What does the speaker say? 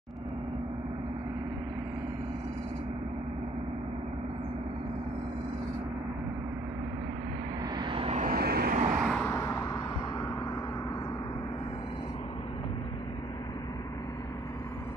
(no speech)